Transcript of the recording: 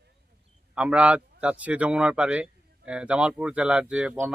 আমরা যাচ্ছি যমুনার পাড়ে, জামালপুর জেলার যে বন্যা।